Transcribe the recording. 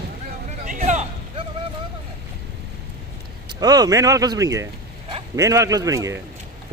ஓ, main வால் close பண்ணிங்க, main வால் close பண்ணிங்க.